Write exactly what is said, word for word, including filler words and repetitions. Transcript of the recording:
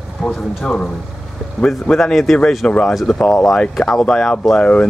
PortAventura with. With, with any of the original rides at the park, like El Diablo and